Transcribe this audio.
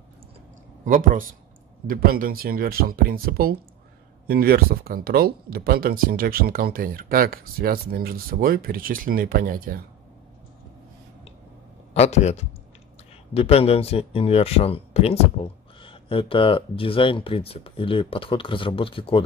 Вопрос. Dependency Inversion Principle, Inversion of Control, Dependency Injection Container. Как связаны между собой перечисленные понятия? Ответ. Dependency Inversion Principle – это дизайн-принцип или подход к разработке кода.